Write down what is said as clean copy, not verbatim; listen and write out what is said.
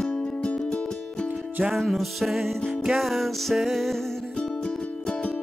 Ya no sé qué hacer.